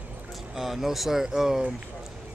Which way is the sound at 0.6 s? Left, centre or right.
Centre.